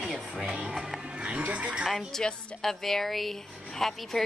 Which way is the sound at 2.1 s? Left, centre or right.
Centre.